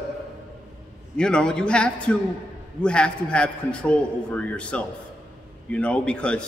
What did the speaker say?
You know, you have to have control over yourself, you know, because